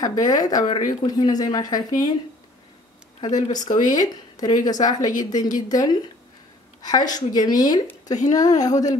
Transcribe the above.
حبيت اوريكم هنا زي ما شايفين هذا البسكويت، طريقة سهلة جدا جدا، حشو جميل. فهنا هو ده.